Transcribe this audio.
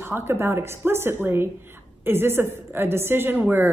Talk about explicitly, is this a decision where